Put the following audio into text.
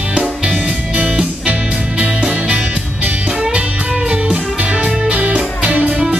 (no speech)